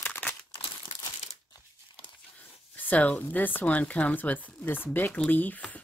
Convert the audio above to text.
So this one comes with this big leaf.